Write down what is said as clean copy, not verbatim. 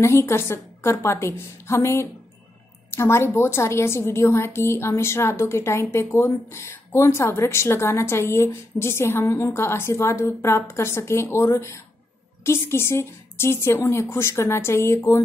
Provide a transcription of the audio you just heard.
नहीं कर पाते। हमें हमारी बहुत सारी ऐसी वीडियो हैं कि हमें श्राद्धों के टाइम पे कौन कौन सा वृक्ष लगाना चाहिए जिससे हम उनका आशीर्वाद प्राप्त कर सकें और किस किस चीज से उन्हें खुश करना चाहिए, कौन।